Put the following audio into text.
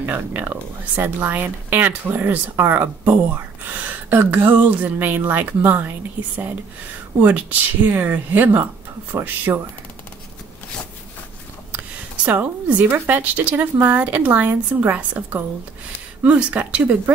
No, no, said Lion. Antlers are a bore. A golden mane like mine, he said, would cheer him up for sure. So Zebra fetched a tin of mud and Lion some grass of gold. Moose got two big